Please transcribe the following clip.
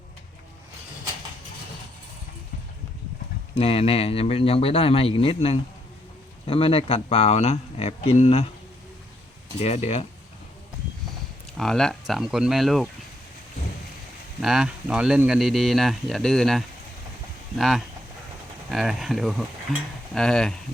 แน่แน่ยังไปได้มาอีกนิดนึง แล้วไม่ได้กัดเปล่านะ แอบกินนะ เดี๋ยวเดี๋ยว เอาละสามคนแม่ลูก นะ นอนเล่นกันดีๆนะ อย่าดื้อนะ นะ เออดู เออ